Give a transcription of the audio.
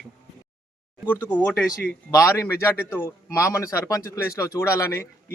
గుర్తుకు ఓటేసి భారీ మెజార్టీతో మామను సర్పంచ్ ప్లేస్లో చూడాలని.